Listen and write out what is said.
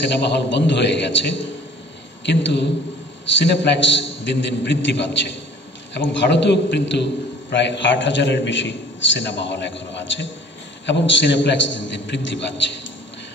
Cinema hall বন্ধ হয়ে গেছে, কিন্তু সিনেপ্লেক্স দিন দিন বৃদ্ধি পাচ্ছে এবং ভারতেও কিন্তু প্রায় ৮,০০০-এর বেশি সিনেমা হল এখনও আছে এবং সিনেপ্লেক্স দিন দিন বৃদ্ধি পাচ্ছে।